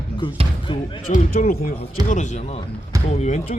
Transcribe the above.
저기로 공이 각 찌그러지잖아. 그럼 왼쪽.